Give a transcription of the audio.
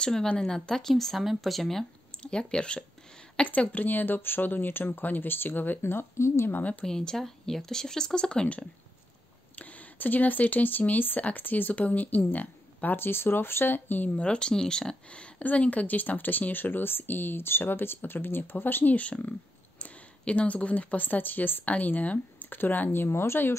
Utrzymywany na takim samym poziomie jak pierwszy. Akcja brnie do przodu niczym koń wyścigowy, no i nie mamy pojęcia, jak to się wszystko zakończy. Co dziwne, w tej części miejsce akcji jest zupełnie inne, bardziej surowsze i mroczniejsze. Zanika gdzieś tam wcześniejszy luz i trzeba być odrobinie poważniejszym. Jedną z głównych postaci jest Aline, która nie może już